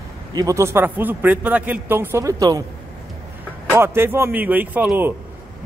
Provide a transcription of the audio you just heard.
E botou os parafusos pretos para dar aquele tom sobre tom. Ó, teve um amigo aí que falou: